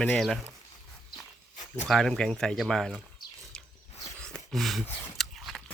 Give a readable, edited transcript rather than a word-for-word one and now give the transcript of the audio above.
ไม่แน่นะ ลูกค้าน้ำแข็งใสจะมาเนาะ